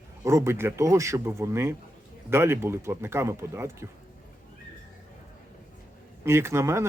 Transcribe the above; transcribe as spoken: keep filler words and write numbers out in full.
Робить для того, щоб вони далі були платниками податків. І, як на мене,